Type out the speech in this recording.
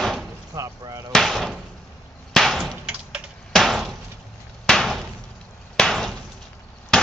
Just pop right open.